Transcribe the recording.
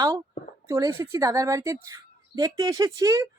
চলে এসেছি দাদার বাড়িতে, দেখতে এসেছি।